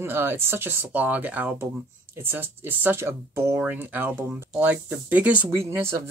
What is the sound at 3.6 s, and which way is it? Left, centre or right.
Speech, right.